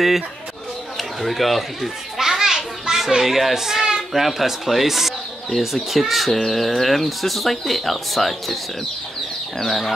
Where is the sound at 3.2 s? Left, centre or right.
Centre.